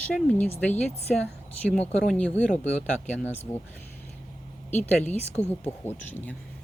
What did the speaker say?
Мені здається, чи макаронні вироби, отак я назву, італійського походження.